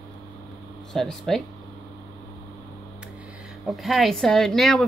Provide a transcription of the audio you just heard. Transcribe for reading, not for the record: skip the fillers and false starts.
so to speak. Okay, so now we've